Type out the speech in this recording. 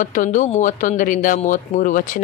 31, 31ರಿಂದ 33 ವಚನ.